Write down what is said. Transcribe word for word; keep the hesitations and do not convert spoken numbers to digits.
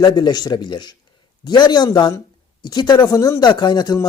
Birleştirebilir. Diğer yandan iki tarafının da kaynatılması.